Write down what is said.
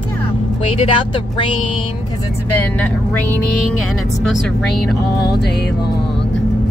Waited out the rain because it's been raining and it's supposed to rain all day long.